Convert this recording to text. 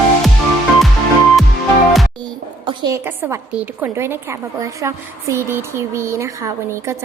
โอเคก็สวัสดีทุกคนด้วยนะคะมาพบกับช่อง CDTV นะคะ วันนี้ก็จะ